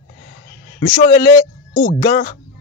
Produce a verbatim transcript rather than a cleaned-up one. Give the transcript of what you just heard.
Monsieur rele Ougan.